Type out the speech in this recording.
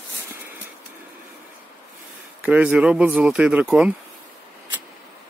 Crazy Robot, Золотий дракон.